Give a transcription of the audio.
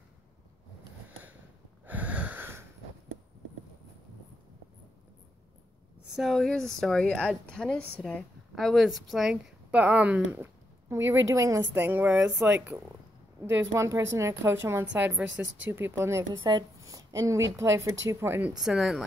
So here's a story. At tennis today, I was playing, but we were doing this thing where it's like there's one person and a coach on one side versus two people on the other side, and we'd play for 2 points, and then